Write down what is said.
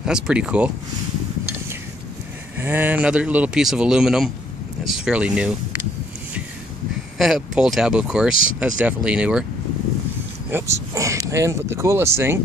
That's pretty cool. And another little piece of aluminum. That's fairly new. Pulltab, of course. That's definitely newer. Oops. And but the coolest thing